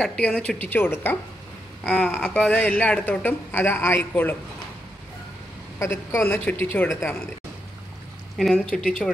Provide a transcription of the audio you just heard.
ചട്ടി ഒന്ന് ചുറ്റിച്ചു കൊടുക്കാം. അപ്പോൾ അത് എല്ലായിടത്തോട്ടും അത് ആയിക്കോളും. പതുക്കെ ഒന്ന് ചുറ്റിച്ചു കൊടുത്താൽ മതി. ഇങ്ങനെ ഒന്ന് ചുറ്റിച്ചു.